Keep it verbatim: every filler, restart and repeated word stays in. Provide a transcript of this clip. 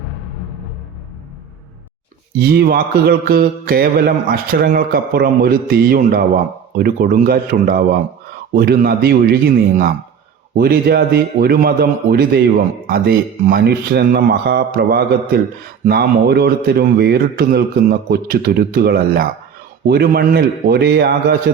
ഈ വാക്കുകൾക്ക് കേവലം അക്ഷരങ്ങൾക്കപ്പുറം ഒരു തീയുണ്ടാവാം, ഒരു കൊടുങ്കാറ്റുണ്ടാവാം, ഒരു നദി ഒഴുകി നീങ്ങാം. ഒരു ജാതി, ഒരു മതം, ഒരു ദൈവം. അതെ, മനുഷ്യനെന്ന മഹാപ്രവാഹത്തിൽ നാം ഓരോരുത്തരും വേറിട്ടു നിൽക്കുന്ന കൊച്ചു തുരുത്തുകളല്ല. ഒരു മണ്ണിൽ, ഒരേ ആകാശ.